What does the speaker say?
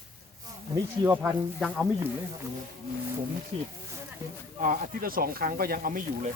อันนี้ชีวพันธุ์ยังเอาไม่อยู่เลยครับ ผมฉีด อาทิตย์ละ2 ครั้งก็ยังเอาไม่อยู่เลย